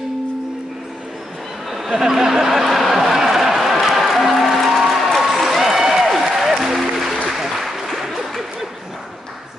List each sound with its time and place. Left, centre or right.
2.0 s a sound: centre
6.6 s music: centre
7.2 s applause: centre